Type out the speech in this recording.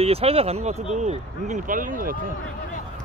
이게 살살 가는 것 같아도 은근히 빠른 것 같아.